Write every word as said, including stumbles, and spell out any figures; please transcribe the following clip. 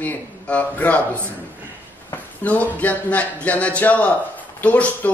э, градусами. Ну, для, на, для начала то, что